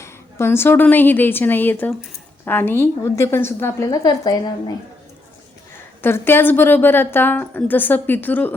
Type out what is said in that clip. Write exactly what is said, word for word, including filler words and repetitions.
पण सोडूनही द्यायचे नाही येतं आणि उद्यापनसुद्धा आपल्याला करता येणार नाही. तर त्याचबरोबर आता जसं पितृ.